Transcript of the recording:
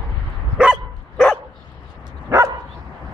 (no speech)